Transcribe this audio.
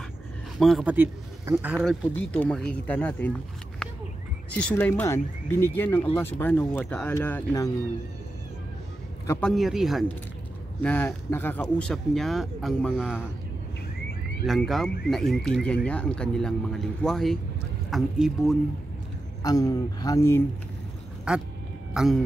Mga kapatid, ang aral po dito makikita natin, si Sulaiman binigyan ng Allah Subhanahu wa Ta'ala ng kapangyarihan na nakakausap niya ang mga langgam, naintindihan niya ang kanilang mga lingwahe, ang ibon, ang hangin, at ang